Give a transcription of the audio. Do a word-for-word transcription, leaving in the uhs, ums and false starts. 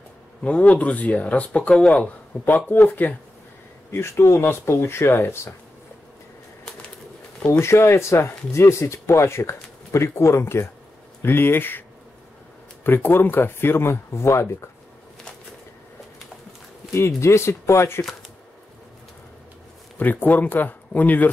Ну вот, друзья, распаковал упаковки. И что у нас получается? Получается десять пачек прикормки лещ, прикормка фирмы Вабик. И десять пачек прикормка универсальная.